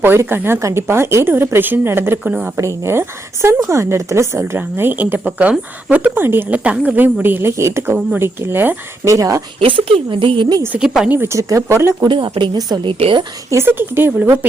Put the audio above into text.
போயிருக்கானா கண்டிப்பா ஏதோ ஒரு பிரச்சனை நடந்திருக்கணும் அப்படின்னு சண்முகம் அந்த இடத்துல சொல்றாங்க. இந்த பக்கம் முத்துப்பாண்டியால தாங்கவே முடியல, ஏத்துக்கவும் முடியல. நேரா இசக்கி வந்து என்ன இசக்கி பண்ணி வச்சிருக்க, பொருளை கொடு அப்படின்னு சொல்லிட்டு இசக்கி கிட்டே எவ்வளவோ.